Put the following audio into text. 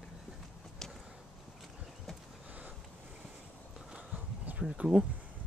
It's pretty cool.